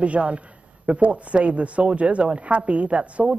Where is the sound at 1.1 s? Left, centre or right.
Right.